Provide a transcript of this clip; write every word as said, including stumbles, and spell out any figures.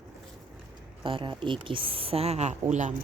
Para igisa ulam.